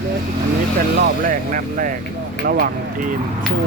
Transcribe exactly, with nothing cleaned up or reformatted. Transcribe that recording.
อันนี้เป็นรอบแรกนัดแรกระหว่างทีมสู้